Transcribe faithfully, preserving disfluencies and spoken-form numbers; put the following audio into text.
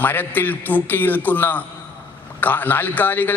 മരത്തിൽ തൂക്കി നിൽക്കുന്ന കാ- നാൽക്കാലികൾ.